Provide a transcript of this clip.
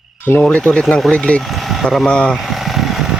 Inuulit-ulit ng kuliglig para.